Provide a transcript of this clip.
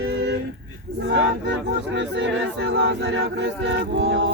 З мертвих воскресив єси Лазаря, Христе.